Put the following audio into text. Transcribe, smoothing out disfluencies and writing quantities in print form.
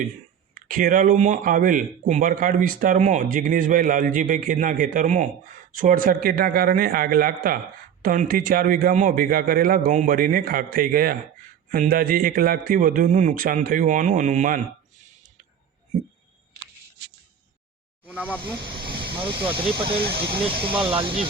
ખેરાલુમાં આવેલ કુંભારખાડ વિસ્તારમાં જિગ્નેશભાઈ લાલજીભાઈ ખેતના ખેતરમાં શોર્ટ સર્કિટના કારણે આગ લાગતા 3થી 4 વીઘામાં ભેગા કરેલા ઘઉં બળીને ખાખ થઈ ગયા. અંદાજે 1 લાખથી વધુનું નુકસાન થયું હોવાનું અનુમાન. શું નામ આપનું? મારું ચૌધરી પટેલ જિગ્નેશ કુમાર લાલજી.